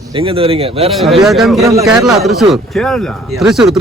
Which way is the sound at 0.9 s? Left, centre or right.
Centre.